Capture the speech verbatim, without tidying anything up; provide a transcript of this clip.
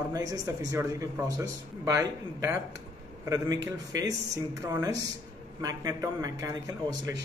Normalizes the physiological process by depth, rhythmical phase, synchronous magnetomechanical oscillation.